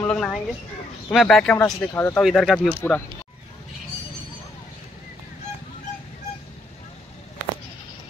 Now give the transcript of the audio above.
हम लोग नहाएंगे। तो मैं बैक कैमरा से दिखा देता हूँ इधर का व्यू पूरा।